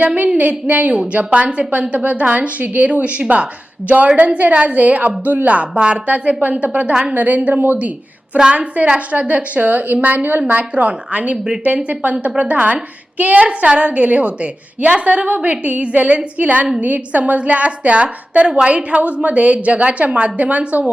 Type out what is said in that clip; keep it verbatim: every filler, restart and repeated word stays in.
Benjamin Netanyahu, जपानचे पंतप्रधान Shigeru Ishiba, जॉर्डनचे राजे अब्दुल्ला, भारताचे पंतप्रधान नरेंद्र मोदी, फ्रान्सचे राष्ट्राध्यक्ष इमॅन्युअल मॅक्रॉन आणि ब्रिटनचे पंतप्रधान केअर स्टार्मर गेले होते. या सर्व भेटी झेलेन्स्कीला नीट समजल्या असत्या तर व्हाईट हाऊसमध्ये जगाच्या माध्यमांसमोर.